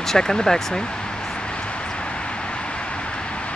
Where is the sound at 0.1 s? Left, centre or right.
Centre.